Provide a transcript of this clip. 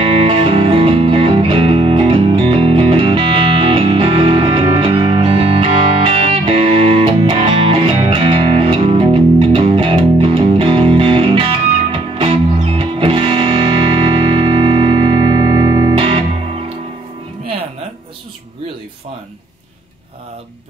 Man, this is really fun.